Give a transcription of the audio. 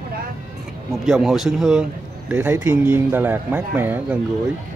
Một vòng Hồ Xuân Hương để thấy thiên nhiên Đà Lạt mát mẻ gần gũi.